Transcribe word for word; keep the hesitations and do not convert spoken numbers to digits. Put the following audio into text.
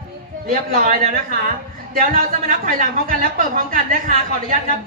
เรียบร้อยแล้วนะคะ เดี๋ยวเราจะมานับถอยหลังพร้อมกันและเปิดพร้อมกันนะคะ ขออนุญาตนับ